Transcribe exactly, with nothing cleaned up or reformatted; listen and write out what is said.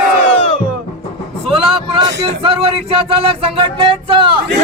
सोलापुरातील सर्व रिक्षा चालक संघटनेचा.